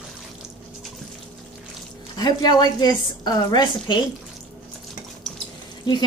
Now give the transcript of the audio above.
I hope y'all like this recipe. You can